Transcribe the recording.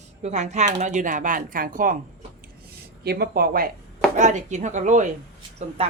อยู่ข้างทางเนาะอยู่หน้าบ้านข้างคลอง เก็บมาปอกไว้เวลาจะกินเท่ากับโรยส้มตำ